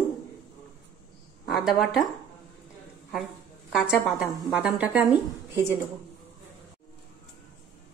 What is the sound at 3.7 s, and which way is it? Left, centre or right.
A woman's voice, centre.